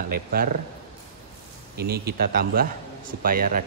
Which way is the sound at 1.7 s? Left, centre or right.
Right.